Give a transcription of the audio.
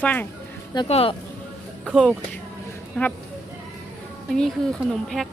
ฝ้ายแล้วก็ โค้ก นะครับ อันนี้คือขนมแพ็ค